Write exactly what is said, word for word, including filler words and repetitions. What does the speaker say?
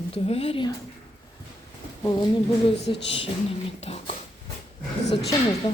Двері, бо вони були зачинені, так. Зачинені, так?